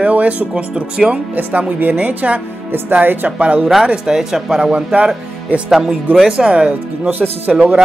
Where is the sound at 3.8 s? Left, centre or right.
Centre.